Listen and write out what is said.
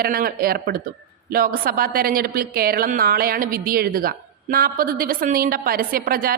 ഏർപ്പെടുത്തും. ലോക്സഭാ തെരഞ്ഞെടുപ്പിൽ കേരളം നാളെയാണ് വിധിയെഴുതുക. 40 ദിവസം നീണ്ട പരസ്യപ്രചാരണ.